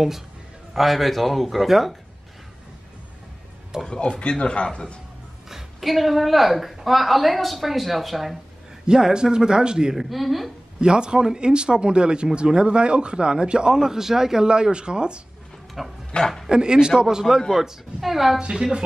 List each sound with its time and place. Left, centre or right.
0.7 s a woman's voice: centre
3.8 s speech: centre
5.5 s a woman's voice: centre
8.8 s speech: centre
9.9 s a woman's voice: centre
10.8 s speech: right
13.7 s speech: centre
15.8 s a woman's voice: centre
16.1 s speech: left
16.4 s a man's voice: centre
18.4 s speech: right